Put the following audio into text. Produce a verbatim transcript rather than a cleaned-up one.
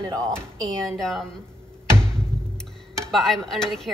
It all. And, um, but I'm under the care.